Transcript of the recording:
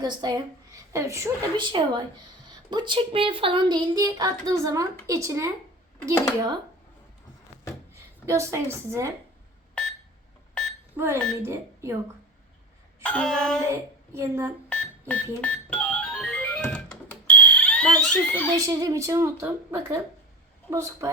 Göstereyim. Evet, şurada bir şey var. Bu çekmeli falan değil. Direkt attığın zaman içine giriyor. Göstereyim size. Böyle miydi? Yok. Şunu ben bir yeniden yapayım. Ben şifre değiştirdiğim için unuttum. Bakın. Bozuk para.